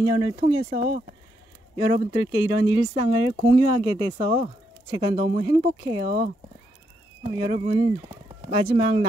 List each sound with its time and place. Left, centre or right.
0.0 s speech: centre
1.8 s speech: centre